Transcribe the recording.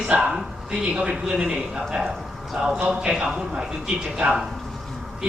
สามที่จริงก็เป็นเพื่อนนั่นเองครับ แต่เราก็ใช้คำพูดใหม่คือกิจกรรม ที่